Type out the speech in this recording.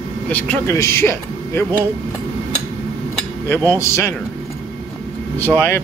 It's crooked as shit. It won't center. So I have